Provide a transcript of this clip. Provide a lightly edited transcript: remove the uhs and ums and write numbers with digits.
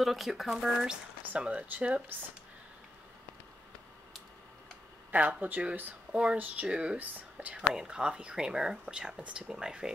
Little cucumbers, some of the chips, apple juice, orange juice, Italian coffee creamer, which happens to be my favorite.